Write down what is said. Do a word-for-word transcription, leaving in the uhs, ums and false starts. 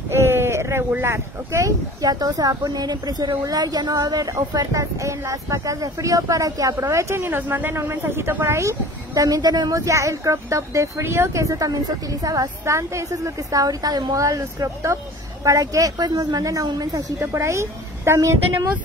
Eh, regular, ¿ok? Ya todo se va a poner en precio regular, ya no va a haber ofertas en las pacas de frío para que aprovechen y nos manden un mensajito por ahí. También tenemos ya el crop top de frío, que eso también se utiliza bastante, eso es lo que está ahorita de moda, los crop top, para que pues nos manden a un mensajito por ahí. También tenemos